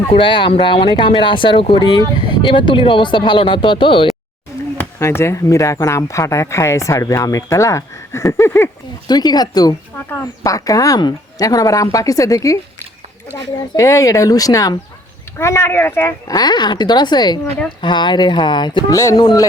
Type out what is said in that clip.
কুড়ায় আমরা অনেক আমের আচারও করি। এবার তুলির অবস্থা ভালো না তো। তো এই যে মীরা এখন আম ফাটায় খায় ছাড়বে আম একতলা। তুই কি খাচ্ছু? পাকা আম। এখন আবার আম পাকিছে দেখি। এই এটা লুস নাম। হ্যাঁ, আটি ধরাছে। হায় রে হায়, লে নুন লে।